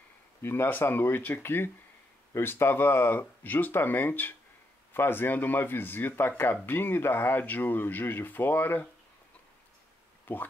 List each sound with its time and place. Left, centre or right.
0.4 s speech: left
10.3 s speech: left